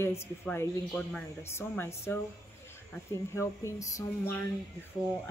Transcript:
Years before I even got married, I saw myself, I think, helping someone before.